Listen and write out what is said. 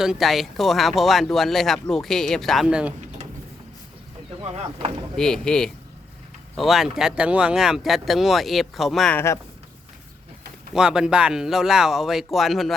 สนใจโทรหาพ่อว่านด่วนเลยครับ ลูก KF31 เป็นจังหวะงาม เฮ้เฮ้ พ่อว่านจัดแตะงัวงามจัดแตะงัวเอฟเข้ามาครับ งัวบ้านๆเล่าๆเอาไว้ก่อนเพิ่นว่า